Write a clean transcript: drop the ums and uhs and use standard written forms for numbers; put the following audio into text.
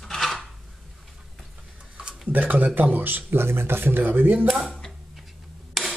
Desconectamos la alimentación de la vivienda.